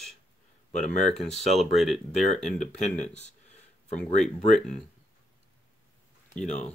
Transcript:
But Americans celebrated their independence from Great Britain, you know,